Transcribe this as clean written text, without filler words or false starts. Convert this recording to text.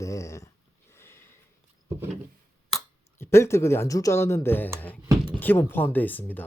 벨트 그리 안 줄 줄 알았는데 기본 포함되어 있습니다.